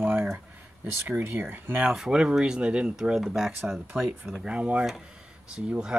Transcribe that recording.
Wire is screwed here. Now, for whatever reason, they didn't thread the back side of the plate for the ground wire, so you will have